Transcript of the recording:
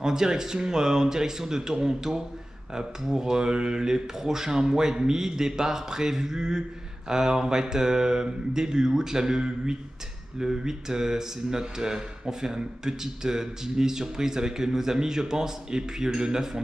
En direction de Toronto pour les prochains mois et demi. Départ prévu, on va être début août, là le 8. Le 8, c'est notre, on fait un petit dîner surprise avec nos amis, je pense. Et puis le 9, on